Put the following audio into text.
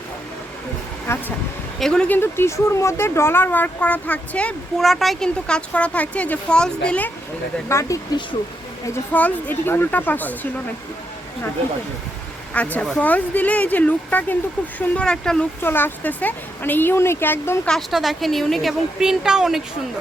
আচ্ছা, এগুলো কিন্তু টিস্যুর মধ্যে ডলার ওয়ার্ক করা থাকছে, পুরাটাই কিন্তু কাজ করা থাকছে। এই যে ফলস দিলে বাটিক টিস্যু, এই যে ফলস, এটি কি উল্টা পাশ ছিল নাকি? না, ঠিক আছে। আচ্ছা, ফলস দিলে এই যে লুকটা কিন্তু খুব সুন্দর একটা লুক চলে আসতেছে, মানে ইউনিক একদম। কাজটা দেখেন ইউনিক এবং প্রিন্টটাও অনেক সুন্দর।